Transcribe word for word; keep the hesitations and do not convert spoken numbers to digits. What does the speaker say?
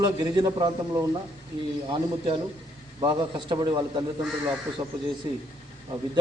గిరిజన ప్రాంతంలో ఉన్న ఈ ఆణిముత్యాలు బాగా కష్టపడి వాళ్ళ తల్లిదండ్రులు అప్పు సప్పు చేసి ఆ విద్య.